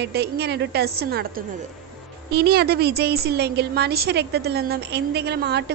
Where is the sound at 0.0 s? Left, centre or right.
Right.